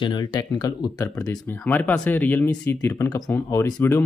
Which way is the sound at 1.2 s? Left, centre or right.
Centre.